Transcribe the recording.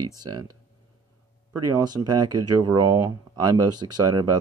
Beatscent. Pretty awesome package overall. I'm most excited about